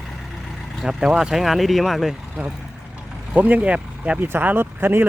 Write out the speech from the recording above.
นะครับแต่ว่าใช้งานได้ดีมากเลยนะครับ ผมยังแอบอิจฉารถคันนี้เลย